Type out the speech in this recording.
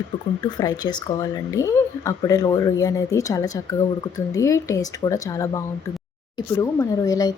తిప్పుకుంటూ ఫ్రై చేసుకోవాలండి. అప్పుడే రొయ్య అనేది చాలా చక్కగా ఉడుకుతుంది, టేస్ట్ కూడా చాలా బాగుంటుంది. ఇప్పుడు మన రొయ్యలు అయితే.